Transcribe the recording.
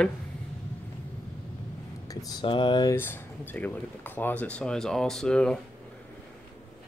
Good size. Take a look at the closet size also.